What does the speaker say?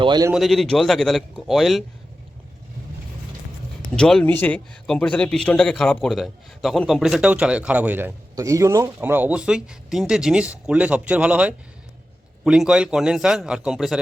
অয়েলের মধ্যে যদি জল থাকে তাহলে অয়েল জল মিশে কম্প্রেসারের পিস্টনটাকে খারাপ করে দেয়, তখন কম্প্রেসারটাও খারাপ হয়ে যায়। তো এই জন্য আমরা অবশ্যই তিনটে জিনিস করলে সবচেয়ে ভালো হয়, cooling coil, condenser আর কম্প্রেসারের।